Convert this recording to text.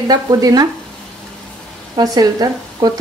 एकदा पुदिना असेल तर.